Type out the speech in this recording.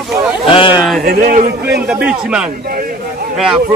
And then we clean the beach, man. Yeah.